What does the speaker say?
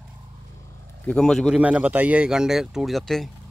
क्योंकि मजबूरी मैंने बताई है, ये गंडे टूट जाते।